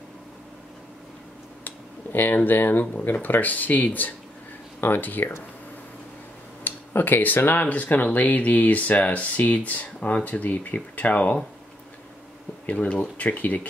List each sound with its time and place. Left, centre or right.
2.1 s speech: left
6.6 s speech: left
12.6 s speech: left